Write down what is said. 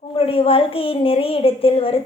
உங்களுடைய வாழ்க்கையில் நிறைய இடத்தில்